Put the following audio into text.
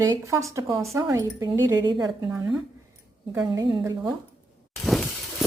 Breakfast కోసం ఈ పిండి రెడీ పెడుతున్నాను. ఇదిగోండి ఇందులో.